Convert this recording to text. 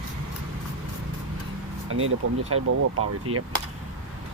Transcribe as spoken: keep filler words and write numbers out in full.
อันนี้เดี๋ยวผมจะใช้ blower เป่าอีกทีครับ